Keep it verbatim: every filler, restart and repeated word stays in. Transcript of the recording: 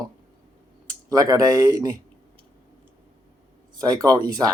แล้วก็ได้นี่ ไส้กรอกอีสาน